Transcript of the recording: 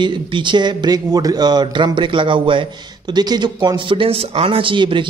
पीछे है ब्रेक, वो ड्रम ब्रेक लगा हुआ है। तो देखिए जो कॉन्फिडेंस आना चाहिए ब्रेकिंग।